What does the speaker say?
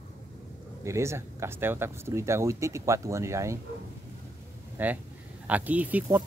Beleza? O castelo tá construído há 84 anos já, hein? É. Aqui fica uma